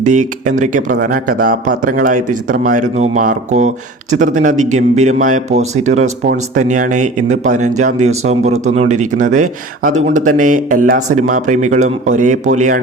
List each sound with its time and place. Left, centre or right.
0.0 s speech: right